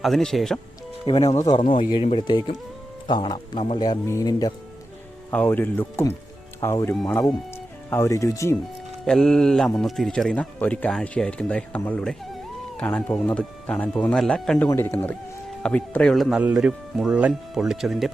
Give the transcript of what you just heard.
അതിനുശേഷം ഇവനെ ഒന്ന് തുറന്നു നോക്കി കഴിയുമ്പോഴത്തേക്കും കാണാം നമ്മളുടെ ആ മീനിന്റെ ആ ഒരു ലുക്കും ആ ഒരു മണവും ആ ഒരു രുചിയും എല്ലാം ഒന്ന് തിരിച്ചറിയുന്ന ഒരു കാഴ്ചയായിരിക്കും ദേ നമ്മളിവിടെ കാണാൻ പോകുന്നതല്ല, കണ്ടുകൊണ്ടിരിക്കുന്നത്. അപ്പോൾ ഇത്രയുള്ള നല്ലൊരു മുള്ളൻ പൊള്ളിച്ചതിന്റെ.